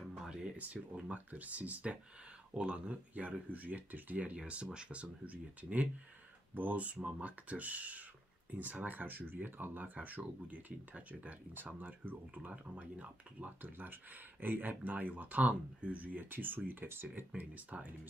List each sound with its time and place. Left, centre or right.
0.3 s a sound: centre
1.0 s speech: right
2.5 s speech: right
12.4 s speech: right
17.4 s speech: right